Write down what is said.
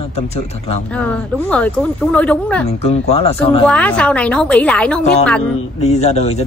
Tâm sự thật lòng. Đúng rồi, chú nói đúng đó. Mình cưng quá là sau này cưng quá sau này nó không ỷ lại, nó không biết mần. Đi ra đời ra.